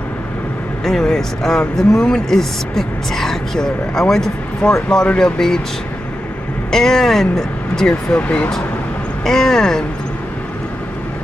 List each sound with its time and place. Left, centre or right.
0.8 s speech: centre
6.7 s speech: centre
8.2 s speech: centre
9.2 s speech: centre